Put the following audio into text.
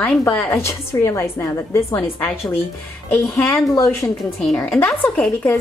But I just realized now that this one is actually a hand lotion container, and that's okay because